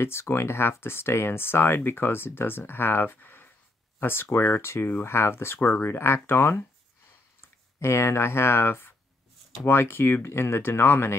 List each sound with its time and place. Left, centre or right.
0.0 s speech: left
7.8 s speech: left